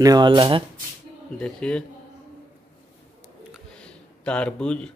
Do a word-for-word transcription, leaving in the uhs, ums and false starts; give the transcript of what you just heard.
वाला है। देखिए तरबूज।